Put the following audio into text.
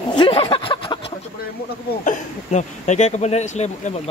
Kasih lemot aku, Bang. Nah, lagi kebun selemot, lemot.